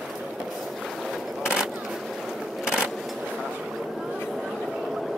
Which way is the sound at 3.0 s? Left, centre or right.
Centre.